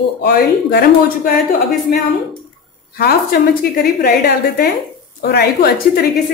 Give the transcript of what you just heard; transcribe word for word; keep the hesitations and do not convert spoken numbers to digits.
तो ऑयल गर्म हो चुका है, तो अब इसमें हम हाफ चम्मच के करीब राई डाल देते हैं और राई को अच्छी तरीके से।